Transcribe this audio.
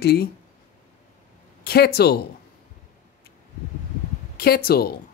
Kettle. Kettle.